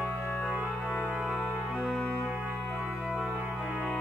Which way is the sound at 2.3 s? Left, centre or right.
Centre.